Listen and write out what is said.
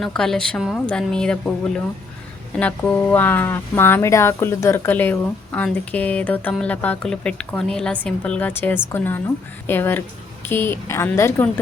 కలశము, దాని మీద పువ్వులు. నాకు ఆ మామిడి ఆకులు దొరకలేవు, అందుకే ఏదో తమలపాకులు పెట్టుకొని ఇలా సింపుల్గా చేసుకున్నాను. ఎవరికి అందరికీ ఉంటుంది.